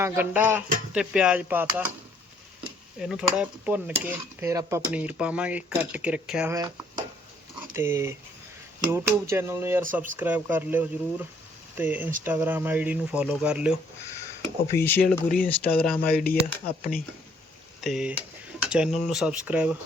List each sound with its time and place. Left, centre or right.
0.0 s speech: centre
3.0 s speech: centre
14.8 s speech: centre
16.1 s speech: left
17.7 s speech: centre